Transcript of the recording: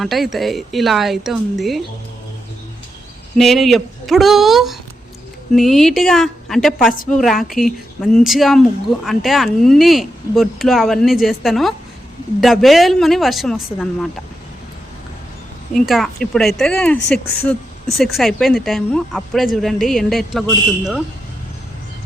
అయితే ఇలా అయితే ఉంది. నేను ఎప్పుడూ నీట్గా అంటే పసుపు రాకి మంచిగా ముగ్గు అంటే అన్నీ బొట్లు అవన్నీ చేస్తాను. డబేల్మని వర్షం వస్తుంది అనమాట. ఇంకా ఇప్పుడైతే 6 అయిపోయింది టైము. అప్పుడే చూడండి ఎండ ఎట్లా కొడుతుందో.